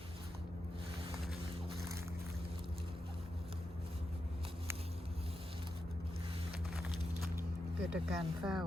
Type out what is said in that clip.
เกิดอาการฟ้าว